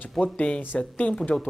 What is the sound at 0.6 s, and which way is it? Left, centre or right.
Speech, left.